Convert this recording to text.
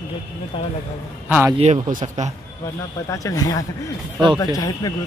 Gate में ताला लगा हुआ। हाँ ये हो सकता है, वरना पता चलेगा। ओके। बच्चा इसमें घुस।